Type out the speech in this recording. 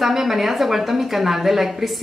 Bienvenidas de vuelta a mi canal de Like Priscila.